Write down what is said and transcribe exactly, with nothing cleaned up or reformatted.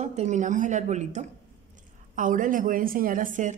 Terminamos el arbolito. Ahora les voy a enseñar a hacer.